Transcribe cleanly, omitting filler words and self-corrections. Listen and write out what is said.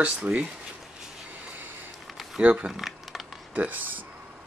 Firstly, you open this.